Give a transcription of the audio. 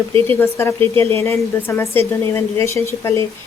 ಪ್ರೀತಿಗೋಸ್ಕರ ಪ್ರೀತಿಯಲ್ಲಿ ಏನೇನು ಸಮಸ್ಯೆ ಇದ್ದು, ಈವನ್ ರಿಲೇಷನ್ಶಿಪ್ಪಲ್ಲಿ.